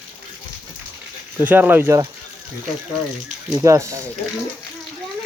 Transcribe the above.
तुषारला विचारा. विकास काय? विकास.